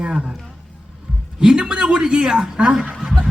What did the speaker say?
ยากอะ หินมันจะกูดีอ่ะ ฮะ